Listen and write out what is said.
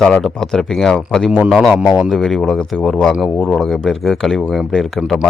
தாலாட்டு பார்த்துருப்பீங்க. 13 நாளும் அம்மா வந்து வெளி உலகத்துக்கு வருவாங்க. ஊர் உலகம் எப்படி இருக்குது, கழிவுகம் எப்படி இருக்குன்ற மாதிரி.